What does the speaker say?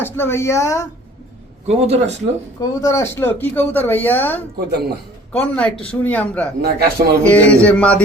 আসলো ভাইয়া? কবুতর আসলো। কবুতর আসলো। কি কবুতর ভাইয়া? কইতাম না। কন না, একটু শুনি আমরা। না, কাস্টমার। এই যে মাদি।